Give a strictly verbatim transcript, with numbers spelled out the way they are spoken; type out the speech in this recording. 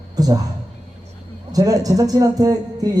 보자. 제가 제작진한테 그.